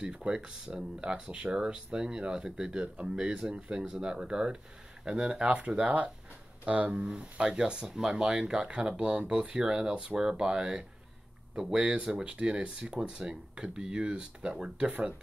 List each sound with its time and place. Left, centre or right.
0.0 s speech: centre